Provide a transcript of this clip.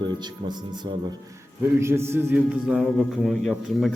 Çıkmasını sağlar. Ve ücretsiz yıldızname bakımı yaptırmak.